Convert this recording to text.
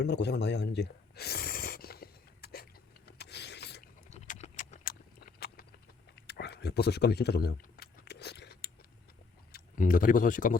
얼마나 고생을 많이 하는지. 버섯 식감이 진짜 좋네요. 느타리 버섯 식감보다.